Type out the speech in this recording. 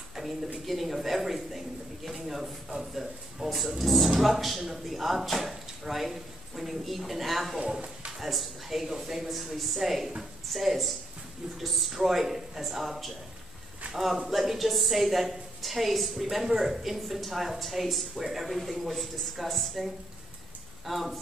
I mean, the beginning of everything, the beginning of the also destruction of the object, right? When you eat an apple, as Hegel famously says, you've destroyed it as object. Let me just say that taste, remember infantile taste where everything was disgusting?